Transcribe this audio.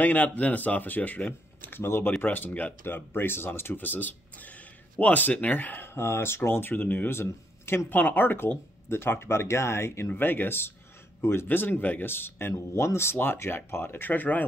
Hanging out at the dentist's office yesterday because my little buddy Preston got braces on his toofuses. Well, I was sitting there scrolling through the news and came upon an article that talked about a guy in Vegas who is visiting Vegas and won the slot jackpot at Treasure